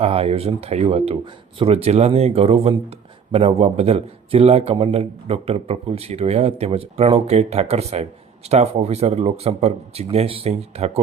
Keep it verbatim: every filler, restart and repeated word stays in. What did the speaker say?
આ આયોજન થયું હતું. સુરત જિલ્લાને ગૌરવવંત બનાવવા બદલ જિલ્લા કમાન્ડર ડોક્ટર પ્રફુલ શિરોયા તેમજ પ્રણવ કે ઠાકર સાહેબ, સ્ટાફ ઓફિસર લોકસંપર્ક જિજ્ઞેશસિંહ ઠાકોર.